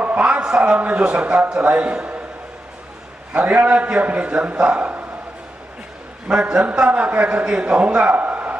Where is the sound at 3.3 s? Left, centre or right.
Right.